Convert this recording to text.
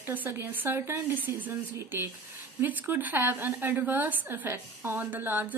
Us against certain decisions we take, which could have an adverse effect on the larger.